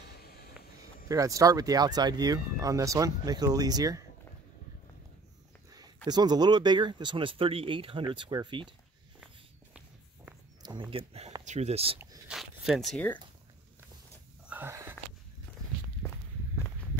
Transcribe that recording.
Figured I'd start with the outside view on this one, make it a little easier. This one's a little bit bigger. This one is 3,800 square feet. Let me get through this fence here.